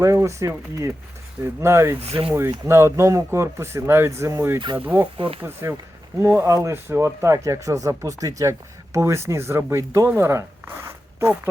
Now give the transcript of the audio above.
Нуклеусів і навіть зимують на одному корпусі, навіть зимують на двох корпусів. Ну, але ж отак, якщо запустити, як по весні зробити донора, тобто.